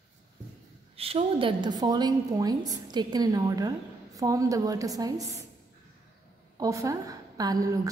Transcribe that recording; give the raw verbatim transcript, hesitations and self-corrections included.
Show that the following points taken in order form the vertices of a parallelogram.